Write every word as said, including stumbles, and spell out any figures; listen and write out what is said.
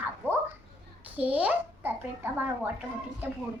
খাবো, খেয়ে তারপরে আমার ওয়াটার বটলটা ভরবো।